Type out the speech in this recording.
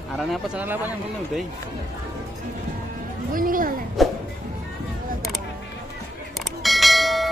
Arane apa channel apa yang ini udah? Gue ini.